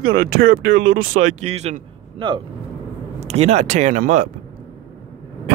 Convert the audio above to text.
Gonna tear up their little psyches. And no, you're not tearing them up.